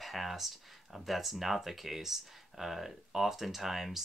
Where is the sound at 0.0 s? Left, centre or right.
Centre.